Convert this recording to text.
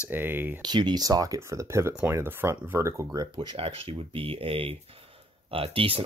A QD socket for the pivot point of the front vertical grip, which actually would be a decent